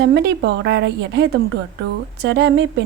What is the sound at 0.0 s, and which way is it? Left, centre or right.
A woman's voice, right.